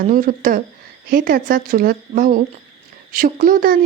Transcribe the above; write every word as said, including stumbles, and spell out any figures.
अनुरुद्ध हे त्याचा चुलत भाऊ शुक्लोदन.